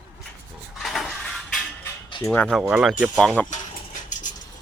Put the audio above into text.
ทีมงานเขาก็กำลังเก็บของครับ